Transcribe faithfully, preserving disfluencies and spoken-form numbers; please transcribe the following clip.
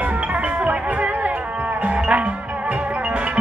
สวยๆทั้งนั้นเลย ไป